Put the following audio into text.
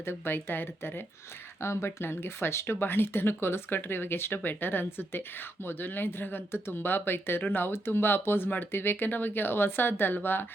ಅದಕ್ಕೆ ಬೈತಾ ಇರ್ತಾರೆ. ಬಟ್ ನನಗೆ ಫಸ್ಟು ಬಾಣಿತನಕ್ಕೆ ಹೋಲಿಸ್ಕೊಂಡ್ರೆ ಇವಾಗ ಎಷ್ಟು ಬೆಟರ್ ಅನಿಸುತ್ತೆ. ಮೊದಲನೇ ಇದ್ರಾಗಂತೂ ತುಂಬ ಬೈತಾಯಿದ್ರು, ನಾವು ತುಂಬ ಅಪೋಸ್ ಮಾಡ್ತಿದ್ವಿ, ಯಾಕೆಂದರೆ ಅವಾಗ ಹೊಸದಲ್ವಾ.